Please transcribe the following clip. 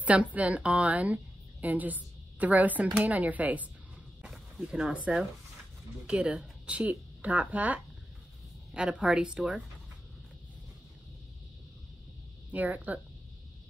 Something on and just throw some paint on your face. You can also get a cheap top hat at a party store. Eric, look.